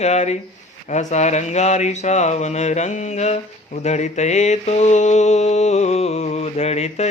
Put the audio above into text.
रंगारी, असा रंगारी श्रावण रंग उधळीत येतो, उधळीत.